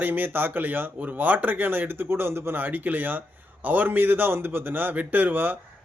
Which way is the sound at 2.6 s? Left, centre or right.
Right.